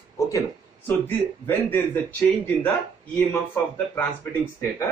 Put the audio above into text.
Okay, so when there is a change in the EMF of the transmitting stator.